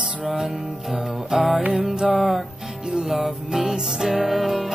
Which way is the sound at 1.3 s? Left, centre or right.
Centre.